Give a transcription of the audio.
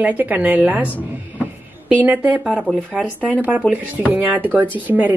Λάκια κανέλας. Πίνεται πάρα πολύ ευχάριστα, είναι πάρα πολύ χριστουγεννιάτικο, έτσι χειμερινό.